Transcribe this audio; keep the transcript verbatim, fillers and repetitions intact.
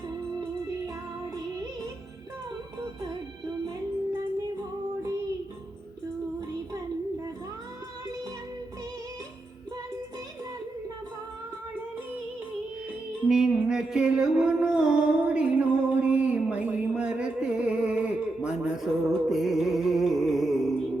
ಕೂಡಿ ಆಡಿ, ಕಂಪು ಕದ್ದು ಮೆಲ್ಲನೆ ಓಡಿ, ತೂರಿ ಬಂದ ಗಾಳಿಯಂತೆ ಬಂದೆ ನನ್ನ ಬಾಳಲಿ. ನಿನ್ನ ಚೆಲುವು ನೋಡಿ ನೋಡಿ ಮೈ ಮರೆತೆ, ಮನಸೋತೆ.